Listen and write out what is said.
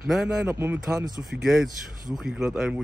Nein, nein, hab momentan nicht so viel Geld. Ich suche hier gerade einen, wo